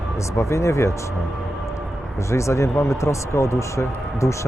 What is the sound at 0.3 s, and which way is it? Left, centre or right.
Speech, left.